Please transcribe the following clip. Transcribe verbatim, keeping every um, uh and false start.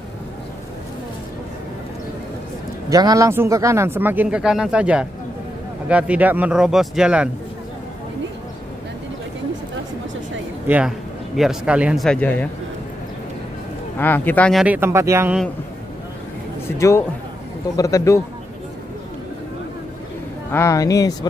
Jangan langsung ke kanan, semakin ke kanan saja agar tidak menerobos jalan. Ini nanti dibacanya setelah semua selesai ya. Ya, biar sekalian saja ya. Nah, kita nyari tempat yang sejuk untuk berteduh. Ah, ini seperti